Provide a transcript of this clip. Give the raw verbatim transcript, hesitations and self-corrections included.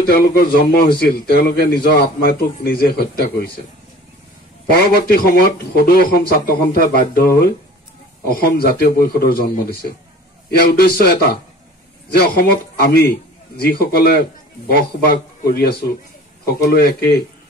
তেওঁলোকৰ জন্ম হৈছিল, তেওঁলোকে নিজৰ আত্মাটোক নিজে হত্যা কৰিছে। পৰৱৰ্তী সময়ত সদৌ অসম ছাত্ৰ সন্থাই বাধ্য হৈ অসম জাতীয় পৰিষদৰ জন্ম দিছে। ইয়াৰ উদ্দেশ্য এটা যে অসমত আমি যিসকলে বসবাস কৰি আছো, সকলোৱে একেই।